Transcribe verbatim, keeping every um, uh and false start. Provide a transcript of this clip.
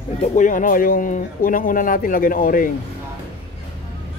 Ito po yung ano, yung unang-una natin lagay na o-ring.